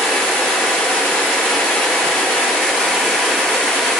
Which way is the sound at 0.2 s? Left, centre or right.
Centre.